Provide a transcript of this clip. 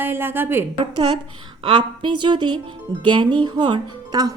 লাগাবেন। অর্থাৎ আপনি যদি জ্ঞানী হন।